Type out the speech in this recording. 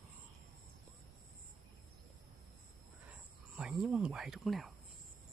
Mày giống con hoài chút nào.